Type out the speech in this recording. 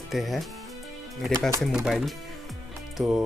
हैं। मेरे पास है मोबाइल, तो।